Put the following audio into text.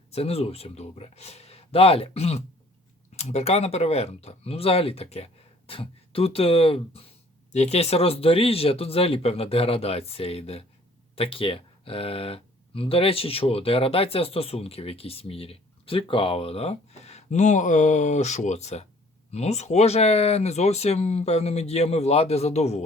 Це не зовсім добре. Далі. Беркана перевернута. Ну, взагалі таке. Тут якесь роздоріжжя, тут взагалі певна деградація йде. Таке. Ну, до речі, чого? Деградація стосунків в якійсь мірі. Цікаво, да? Ну, що це? Ну, схоже, не зовсім певними діями влади задоволений.